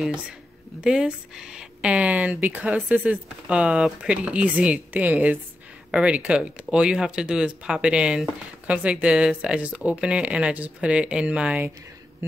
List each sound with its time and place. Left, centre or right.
0.7 s speech: centre